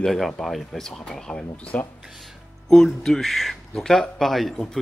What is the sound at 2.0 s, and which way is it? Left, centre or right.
Speech, centre.